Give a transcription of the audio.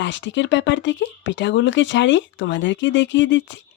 প্লাস্টিকের পেপার থেকে পিঠাগুলোকে ছাড়িয়ে তোমাদেরকে দেখিয়ে দিচ্ছি।